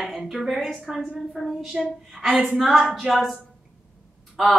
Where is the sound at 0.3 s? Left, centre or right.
Centre.